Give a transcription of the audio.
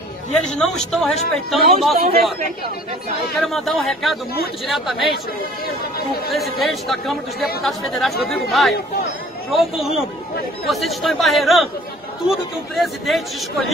E eles não estão respeitando o nosso voto. Eu quero mandar um recado muito diretamente para o presidente da Câmara dos Deputados Federais, Rodrigo Maia, para o Alcolumbre. Vocês estão embarreirando tudo que um presidente escolhido.